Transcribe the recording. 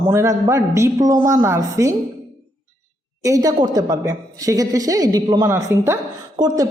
মনে রাখবা diploma nursing এইটা করতে পারবে, সেক্ষেত্রে সে এই ডিপ্লোমা নার্সিংটা করতে।